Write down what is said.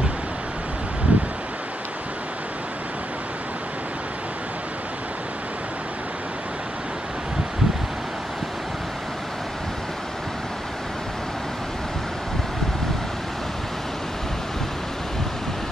(no speech)